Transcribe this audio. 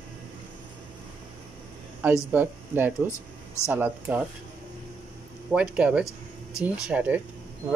Iceberg lettuce salad cut, white cabbage thin shredded.